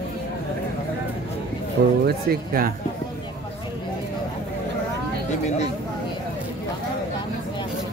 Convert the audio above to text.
Puchica.